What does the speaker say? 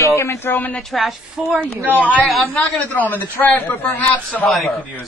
Take them and throw them in the trash for you. No, I'm not going to throw them in the trash, but perhaps somebody could use